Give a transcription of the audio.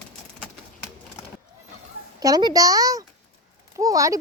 கிளம்பிட்டா? பூ வாடி.